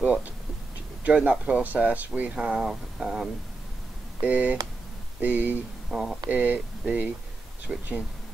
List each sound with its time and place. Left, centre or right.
0.0 s speech: centre
2.7 s a sound: centre
4.2 s speech: centre
5.9 s speech: centre
6.3 s speech: right